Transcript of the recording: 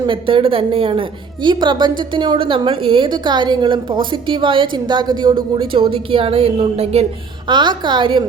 Method തന്നെയാണ്. ഈ പ്രപഞ്ചത്തിനോട് നമ്മൾ ഏത് കാര്യങ്ങളും പോസിറ്റീവായ ചിന്താഗതിയോടുകൂടി ചോദിക്കുകയാണ് എന്നുണ്ടെങ്കിൽ ആ കാര്യം